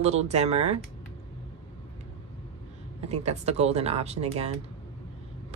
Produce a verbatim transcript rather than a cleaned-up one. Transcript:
Little dimmer. I think that's the golden option again.